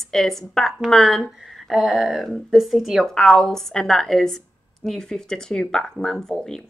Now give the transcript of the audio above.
Is Batman, The City of Owls, and that is New 52 Batman Volume.